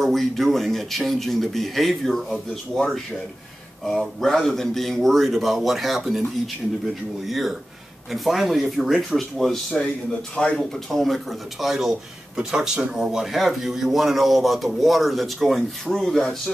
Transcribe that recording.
Are we doing at changing the behavior of this watershed rather than being worried about what happened in each individual year? And finally, if your interest was, say, in the tidal Potomac or the tidal Patuxent or what have you, you want to know about the water that's going through that system.